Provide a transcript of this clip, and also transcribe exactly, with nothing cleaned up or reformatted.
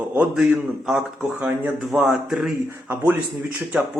Один акт кохання, два, три, а болісні відчуття.